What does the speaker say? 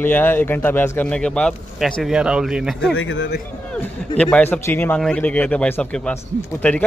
लिया है 1 घंटा बहस करने के बाद पैसे दिया राहुल जी ने। ये भाई साहब चीनी मांगने के लिए गए थे भाई साहब के पास। वो तरीका।